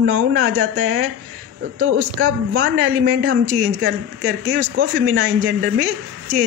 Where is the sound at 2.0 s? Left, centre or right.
Right.